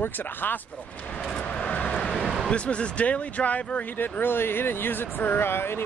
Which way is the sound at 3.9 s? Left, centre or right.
Left.